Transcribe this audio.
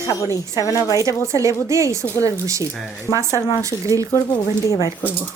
খাবো নি সাবেনা ভাই, এটা বলছে লেবু দিয়ে ইসবগুলের ভুসি। মাছ আর মাংস গ্রিল করবো, ওভেন থেকে বাইর করবো।